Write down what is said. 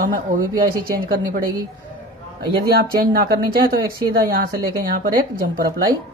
हमें OBP IC change करनी पड़ेगी। यदि आप चेंज ना करनी चाहें तो एक सीधा यहाँ से लेकर यहाँ पर एक जंपर अप्लाई।